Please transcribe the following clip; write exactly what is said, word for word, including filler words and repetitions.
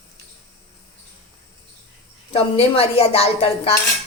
તમને મારી આ દાલ તડકા.